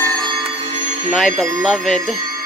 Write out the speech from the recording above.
My beloved.